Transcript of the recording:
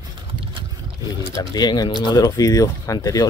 Y también en uno de los vídeos anteriores.